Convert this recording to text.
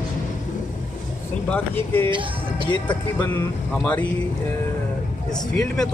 सही बात ये कि ये तकरीबन हमारी इस फील्ड में।